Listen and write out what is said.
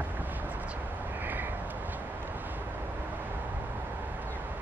Pokazać.